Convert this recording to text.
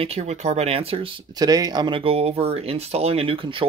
Nick here with Carbide Answers. Today I'm going to go over installing a new control